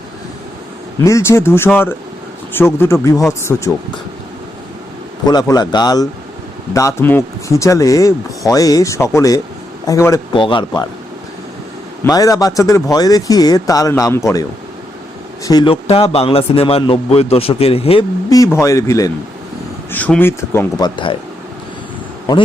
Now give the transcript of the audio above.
নীলচে ধূসর চোখ দুটো, বীভৎস চোখ, ফোলা ফোলা গাল, দাঁত মুখ খিঁচালে ভয়ে সকলে একেবারে পগার পার। মায়েরা বাচ্চাদের ভয় দেখিয়ে তার নাম করেও। সেই লোকটা বাংলা সিনেমার 90-এর দশকের হেব্বি ভয়ের ভিলেন সুমিত গঙ্গোপাধ্যায়। অনেক।